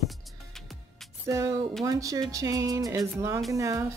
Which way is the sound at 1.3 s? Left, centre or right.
Centre.